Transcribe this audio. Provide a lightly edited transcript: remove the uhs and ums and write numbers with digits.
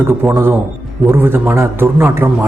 போனதும் ஒரு விதமான துர்நாற்றம்.